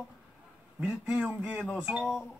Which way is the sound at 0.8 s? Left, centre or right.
Centre.